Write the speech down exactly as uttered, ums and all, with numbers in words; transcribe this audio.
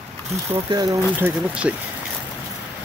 Let's walk out on and take a look-see.